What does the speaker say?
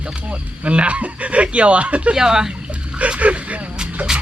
ข้าวโพด มันนะ เกี่ยวอ่ะ เกี่ยวอ่ะ